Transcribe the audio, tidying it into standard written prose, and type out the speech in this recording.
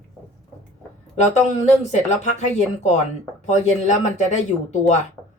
เราต้องนึ่งเสร็จแล้วพักให้เย็นก่อน พอเย็นแล้วมันจะได้อยู่ตัว